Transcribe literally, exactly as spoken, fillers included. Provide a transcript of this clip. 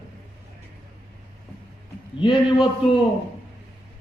ಏನಿವತ್ತು.